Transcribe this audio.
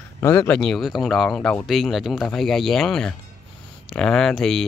Nó rất là nhiều cái công đoạn. Đầu tiên là chúng ta phải ra dáng nè. Thì.